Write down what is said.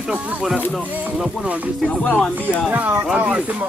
Sitakufa unakuwa unawaambia. Unakuwa unawaambia. Waambie.